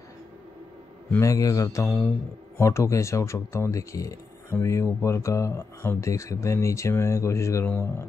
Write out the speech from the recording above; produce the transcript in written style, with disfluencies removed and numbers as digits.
मैं क्या करता हूँ, auto cash out रखता हूँ। देखिए अभी ऊपर का आप देख सकते हैं, नीचे मैं कोशिश करूँगा।